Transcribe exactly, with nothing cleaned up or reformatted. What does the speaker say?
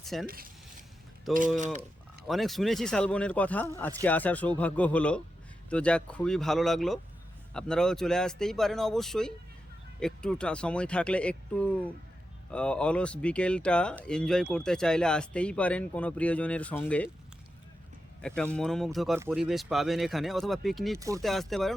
পাচ্ছেন। তো অনেক শুনেছি শালবনের কথা, আজকে আসার সৌভাগ্য হলো, তো যাক খুবই ভালো লাগলো। আপনারাও চলে আসতেই পারেন অবশ্যই, একটু সময় থাকলে একটু অলস বিকেলটা এনজয় করতে চাইলে আসতেই পারেন কোনো প্রিয়জনের সঙ্গে। একটা মনোমুগ্ধকর পরিবেশ পাবেন এখানে, অথবা পিকনিক করতে আসতে পারেন।